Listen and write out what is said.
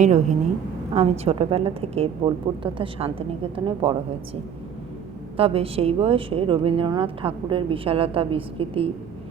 রোহিণী, আমি ছোটোবেলা থেকে বোলপুর তথা শান্তিনিকেতনে বড় হয়েছি। তবে সেই বয়সে রবীন্দ্রনাথ ঠাকুরের বিশালতা, বিস্তৃতি।